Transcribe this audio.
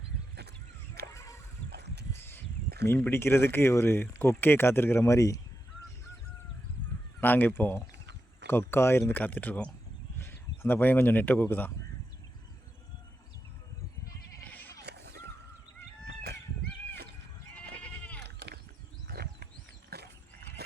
மீன் பிடிக்கிறதுக்கு ஒரு கொக்கே காத்திருக்கிற மாதிரி நாங்கள் இப்போது கொக்காக இருந்து காத்துட்ருக்கோம். அந்த பையன் கொஞ்சம் நெட்ட கொக்கு தான்.